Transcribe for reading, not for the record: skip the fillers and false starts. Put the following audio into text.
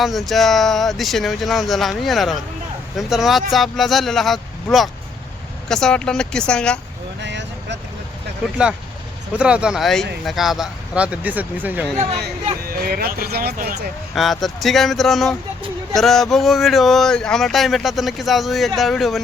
लामजनच्या दिशेने म्हणजे लामजनला आम्ही येणार आहोत. तर मित्रांनो, आजचा आपला झालेला हा ब्लॉग कसा वाटला नक्की सांगा. कुठला उतरा होता ना? आई नका, आता रात्री दिसत नाही संध्याकाळी. रात्रीचा महत्वाचं आहे. हा, तर ठीक आहे मित्रांनो, तर बघू व्हिडिओ आम्हाला टाईम भेटला तर नक्कीच अजून एकदा व्हिडिओ.